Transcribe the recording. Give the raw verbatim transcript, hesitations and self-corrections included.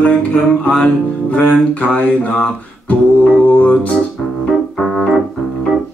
Dreck im All, wenn keiner putzt.